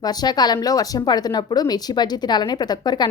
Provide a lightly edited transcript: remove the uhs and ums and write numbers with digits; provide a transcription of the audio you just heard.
వర్షాకాలంలో వర్షం పడుతున్నప్పుడు మిర్చి బజ్జీ తినాలని ప్రతి ఒక్కరికి.